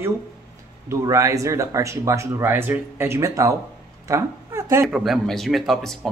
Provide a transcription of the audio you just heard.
Do riser, da parte de baixo do riser, é de metal, tá? Até tem problema, mas de metal principalmente.